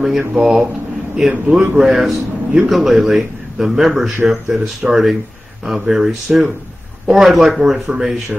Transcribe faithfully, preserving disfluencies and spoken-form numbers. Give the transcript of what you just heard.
Involved in Bluegrass Ukulele, the membership that is starting uh, very soon. Or I'd like more information.